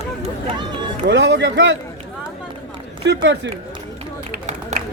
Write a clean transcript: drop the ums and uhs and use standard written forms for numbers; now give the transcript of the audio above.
Bravo Gökhan. Süpersin.